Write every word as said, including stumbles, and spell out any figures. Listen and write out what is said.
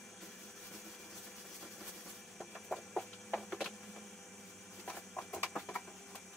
(no speech)